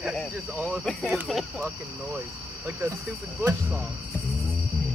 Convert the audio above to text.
Just all of it is like fucking noise. Like that stupid Bush song.